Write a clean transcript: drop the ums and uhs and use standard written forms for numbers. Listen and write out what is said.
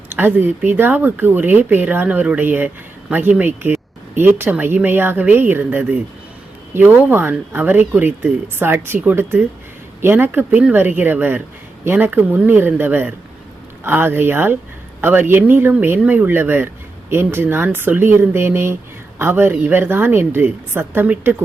அது பிதாவுக்கு ஒரே பேரானவருடைய மகிமைக்கு ஏற்ற மகிமையாகவே இருந்தது. யோவான் அவரை குறித்து சாட்சி கொடுத்து, எனக்கு பின் வருகிறவர் எனக்கு முன்னிருந்தவர், ஆகையால் அவர் என்னிலும் மேன்மையுள்ளவர் என்று நான் சொல்லியிருந்தேனே, அவர் இவர்தான் என்று சத்தமிட்டு.